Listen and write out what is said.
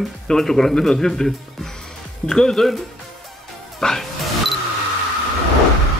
Tengo chocolate en los dientes. Bye.